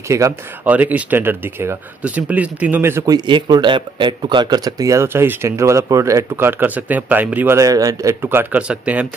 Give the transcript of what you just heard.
दिखेगा और एक स्टैंडर्ड दिखेगा। तो सिंपली इन तीनों में से कोई एक प्रोडक्ट आप add to cart कर सकते हैं, या तो चाहे स्टैंडर्ड वाला product add to cart कर सकते हैं, प्राइमरी वाला add to cart कर सकते हैं।